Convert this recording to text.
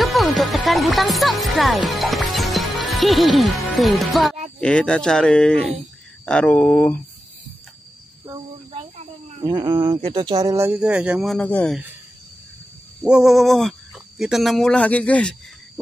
Lupa untuk tekan butang subscribe. Hehehe, hebat. Kita cari, taruh. Kita cari lagi guys, yang mana guys? Wah, wah, wah, wah. Kita nemu lagi guys.